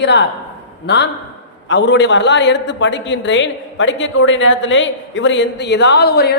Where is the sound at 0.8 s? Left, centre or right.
Left.